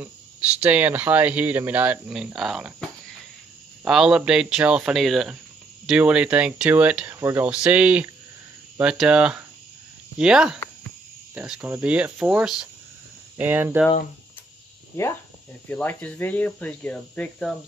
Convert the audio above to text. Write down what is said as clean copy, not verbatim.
Stay in high heat. I mean, I don't know. I'll update y'all if I need to do anything to it. We're gonna see. But yeah, that's gonna be it for us. And yeah, if you like this video, please give a big thumbs